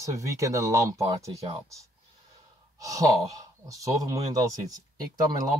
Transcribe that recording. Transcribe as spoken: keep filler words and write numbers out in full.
Weekend een LAN-party gehad. Oh, zo vermoeiend als iets. Ik dan mijn LAN.